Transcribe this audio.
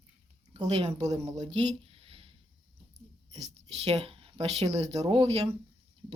Коли ми були молоді, ще пашили здоров'ям.